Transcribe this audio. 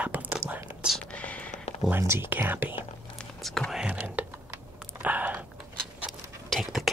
Of the lens. Lensy cappy. Let's go ahead and take the